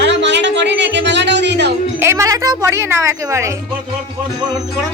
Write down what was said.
মালাটা পরিয়ে নে, মালাটাও দিয়ে দাও। এই মালাটাও পরিয়ে নাও একেবারে।